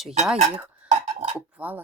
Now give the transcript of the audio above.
Що я їх купувала.